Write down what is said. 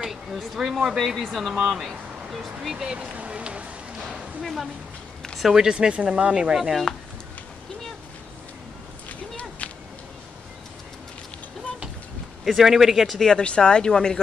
There's three more babies than the mommy. There's three babies under here. Come here, mommy. So we're just missing the mommy right now. Come here. Come here. Come on. Is there any way to get to the other side? Do you want me to go?